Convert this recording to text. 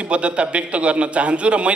प्रतिबद्धता व्यक्त गर्न चाहन्छु र।